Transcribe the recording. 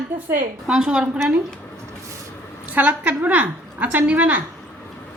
মাংস গরম করে আনি। সালাদ কাটবো না, আচার নিবে না?